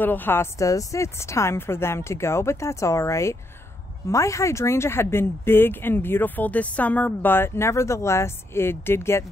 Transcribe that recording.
Little hostas, it's time for them to go, but that's all right. My hydrangea had been big and beautiful this summer, but nevertheless, it did get